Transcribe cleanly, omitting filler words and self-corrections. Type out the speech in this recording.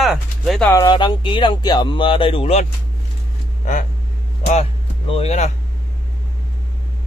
Giấy tờ đăng ký đăng kiểm đầy đủ luôn. Đấy. Rồi, lùi cái nào.